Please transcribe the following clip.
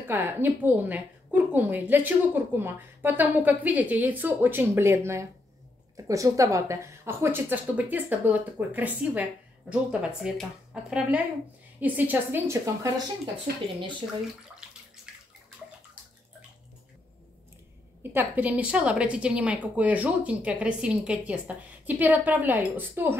Такая неполная куркумы. Для чего куркума? Потому как, видите, яйцо очень бледное, такое желтоватое. А хочется, чтобы тесто было такое красивое, желтого цвета. Отправляю. И сейчас венчиком хорошенько все перемешиваю. Итак, перемешала. Обратите внимание, какое желтенькое, красивенькое тесто. Теперь отправляю 100